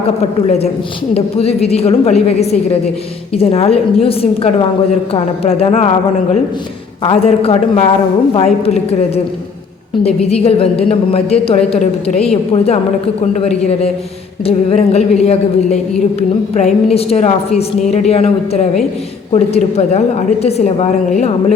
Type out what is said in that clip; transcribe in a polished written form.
ஆக்கப்பட்டுள்ளது. இந்த புது விதிகளும் வழிவகை செய்கிறது. இதனால் new sim card வாங்குவதற்கான பிரதான ஆவணங்கள் ஆதார் கார்டு மாறவும் வாய்ப்பு இருக்கிறது. இந்த விதிகள் நம்ம மத்திய தொலைத்தொடர்புத்துறை எப்பொழுது அமலுக்கு கொண்டு வருகிறது என்ற விவரங்கள் வெளியாகவில்லை. இருப்பினும் prime minister office நேரடியான உத்தரவை கொடுத்திருப்பதால் அடுத்த சில வாரங்களில் அமலுக்கு.